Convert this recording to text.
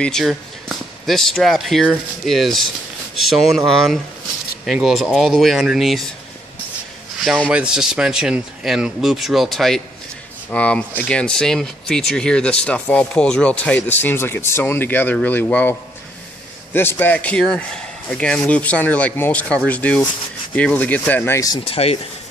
Feature. This strap here is sewn on and goes all the way underneath, down by the suspension, and loops real tight. Again, same feature here. This stuff all pulls real tight. This seems like it's sewn together really well. This back here, again, loops under like most covers do. You're able to get that nice and tight.